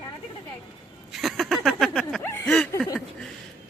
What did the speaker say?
तिकडे बॅग.